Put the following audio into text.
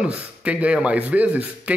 Quem ganha mais vezes? Quem